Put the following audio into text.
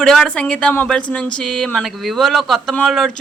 గుడివాడ సంగీత mobiles నుంచి మనకి వివోలో కొత్త మోడల్.